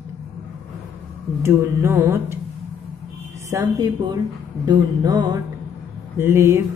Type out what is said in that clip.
Do not, some people do not live.